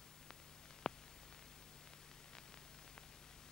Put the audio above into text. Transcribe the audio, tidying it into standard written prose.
(no speech)